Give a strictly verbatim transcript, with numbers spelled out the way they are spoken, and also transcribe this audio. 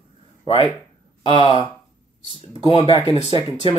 Right? Uh, going back into Second Timothy.